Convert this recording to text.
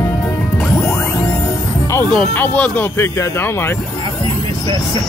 I was gonna pick that down. Like, After you missed that.